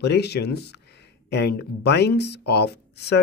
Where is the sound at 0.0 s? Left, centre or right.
Left.